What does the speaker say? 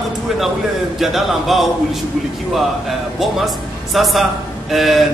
Tuwe na ule mjadala ambao ulishughulikiwa Bomas. Sasa.